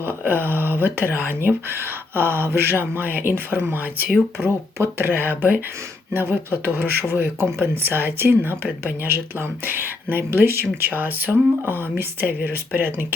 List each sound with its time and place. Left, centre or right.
0.0 s speech: right